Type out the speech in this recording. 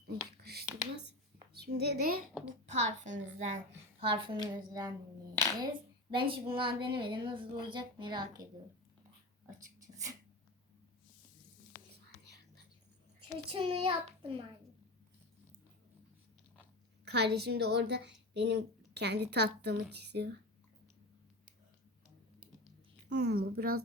Karıştı biraz. Şimdi de bu parfümümüzden deneyeceğiz. Ben hiç bundan denemedim. Nasıl olacak merak ediyorum. Açıkçası. Saçımı yaptım anne. Kardeşim de orada benim kendi tatlımı çiziyor. Bu biraz.